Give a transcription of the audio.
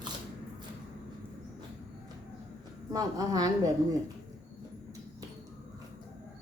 มักอาหารแบบนี้